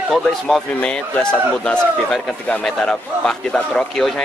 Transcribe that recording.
Todo esse movimento, essas mudanças que tiveram, que antigamente era parte da troca e hoje a